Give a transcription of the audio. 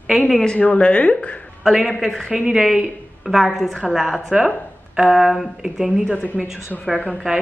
Eén ding is heel leuk. Alleen heb ik even geen idee waar ik dit ga laten. Ik denk niet dat ik Mitchell zo ver kan krijgen.